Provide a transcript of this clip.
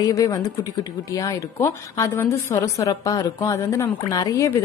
நிறையவே வந்து குட்டி குட்டி குட்டியா இருக்கும். அது வந்து சொர சொரப்பா இருக்கும். அது வந்து நமக்கு நிறைய